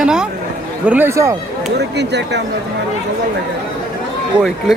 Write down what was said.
না গরু লইছ? গরু কিনছে একটা আমরা তোমার জবাল লাগে। কই?